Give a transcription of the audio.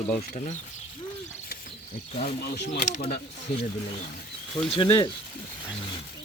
বাউসটা না, এই কাল বাউস মাছ কটা ছেড়ে দিলে। ফুলশনের।